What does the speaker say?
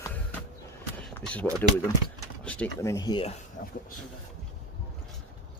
This is what I do with them. I stick them in here. I've got some.